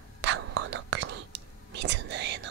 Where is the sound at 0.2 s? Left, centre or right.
Right.